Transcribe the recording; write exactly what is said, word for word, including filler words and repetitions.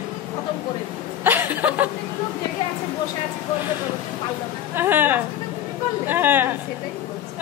খতম করে দিয়েছে। প্রথম থেকে লোক জেগে আছে, বসে আছে, করবে করবে, পারলো না। হ্যাঁ। লাস্টে তুমি করলে, হ্যাঁ। সেটাই বলছি।